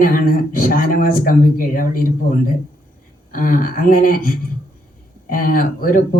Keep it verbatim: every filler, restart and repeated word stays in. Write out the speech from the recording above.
ആണ് ഷാനവാസ് കമ്പിക്കീഴ്, അവിടെ ഇരിപ്പുണ്ട്. ആ, അങ്ങനെ ആ, ഒരു.